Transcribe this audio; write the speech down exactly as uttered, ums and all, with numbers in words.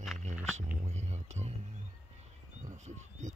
And there's some way out there. I don't know if we can get